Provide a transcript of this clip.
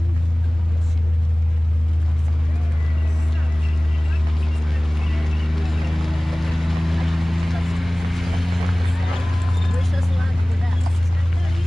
Wish us luck, the best.